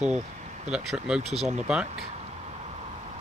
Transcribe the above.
Electric motors on the back.